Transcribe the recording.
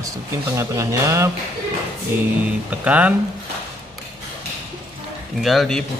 Masukin tengah-tengahnya, ditekan, tinggal diputar.